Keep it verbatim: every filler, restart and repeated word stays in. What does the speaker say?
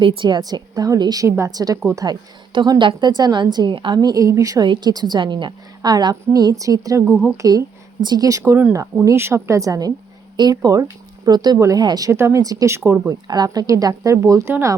বেঁচে আছে, তাহলে সেই বাচ্চাটা কোথায়? তখন ডাক্তার জানান যে আমি এই বিষয়ে কিছু জানি না, আর আপনি চিত্রা গুহকেই জিজ্ঞেস করুন না, উনিই সবটা জানেন। এরপর প্রত্যয় বলে, হ্যাঁ সে তো আমি জিজ্ঞেস করবই, আর আপনাকে ডাক্তার বলতেও না।